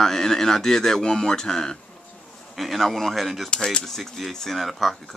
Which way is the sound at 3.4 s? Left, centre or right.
Centre.